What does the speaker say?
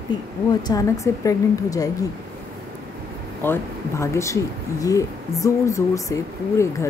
वो अचानक से प्रेग्नेंट हो जाएगी। और भाग्यश्री ये ज़ोर ज़ोर से पूरे घर।